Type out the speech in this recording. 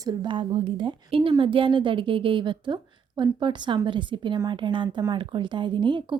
ಸುಲಭ ಆಗೋಗಿದೆ. ಇನ್ನು ಮಧ್ಯಾಹ್ನದ ಅಡುಗೆಗೆ ಇವತ್ತು ಒಂದು ಪಾಟ್ ಸಾಂಬಾರು ರೆಸಿಪಿನ ಮಾಡೋಣ ಅಂತ ಮಾಡ್ಕೊಳ್ತಾ ಇದ್ದೀನಿ.